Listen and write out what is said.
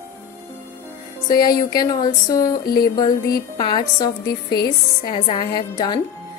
So yeah, you can also label the parts of the face as I have done.